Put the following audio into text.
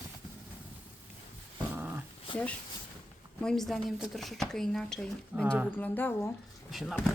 Wiesz? Moim zdaniem to troszeczkę inaczej będzie wyglądało. To się.